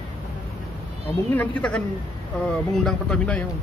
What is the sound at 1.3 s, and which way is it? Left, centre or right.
Speech, centre.